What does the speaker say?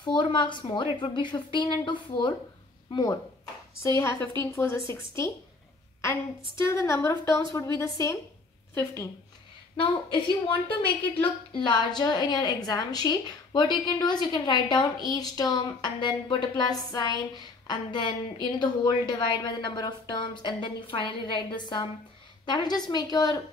4 marks more. It would be 15 into 4 more. So you have 15 4 is 60, and still the number of terms would be the same, 15. Now, if you want to make it look larger in your exam sheet, what you can do is you can write down each term and then put a plus sign, and then the whole divide by the number of terms, and then you finally write the sum. That will just make your